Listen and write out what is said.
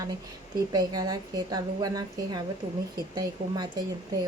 dīpe raṭṭhe taruvanagahane gehavatthumhi khette, bhummā cāyantu